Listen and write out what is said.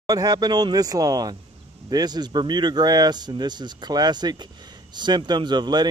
What happened on this lawn? This is Bermuda grass, and this is classic symptoms of letting